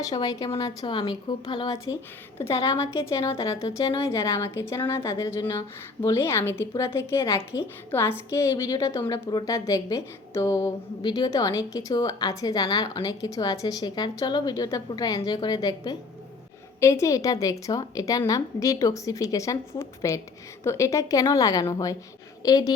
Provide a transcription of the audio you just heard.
সবাই কেমন আছো? আমি খুব ভালো আছি। তো যারা আমাকে চেনো তারা তো চেনোই, যারা আমাকে চেনো না তাদের জন্য বলি আমি ত্রিপুরা থেকে রাখি। তো আজকে এই ভিডিওটা তোমরা পুরোটা দেখবে। তো ভিডিওতে অনেক কিছু আছে জানার, অনেক কিছু আছে শেখার। চলো ভিডিওটা পুরোটা এনজয় করে দেখবে। এই যে এটা দেখছো, এটার নাম detoxification food pad. তো এটা কেন লাগানো হয়? এই